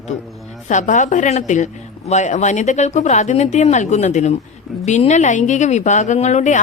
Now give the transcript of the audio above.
സഭാഭരണത്തിൽ വനിതകൾക്കു പ്രാതിനിധ്യം നൽകുന്നതിനും ഭിന്ന ലൈംഗിക വിഭാഗങ്ങളുടെ